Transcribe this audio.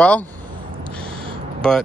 Well, but